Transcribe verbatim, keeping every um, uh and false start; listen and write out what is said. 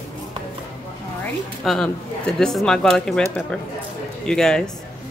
Alrighty. Um, th- this is my garlic and red pepper, you guys.